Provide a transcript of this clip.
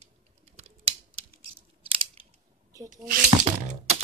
这种。